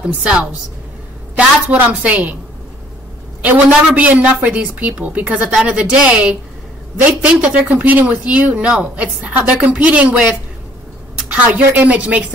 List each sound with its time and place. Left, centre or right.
0.0 s a man's voice: centre
3.4 s a man's voice: centre
11.3 s a man's voice: centre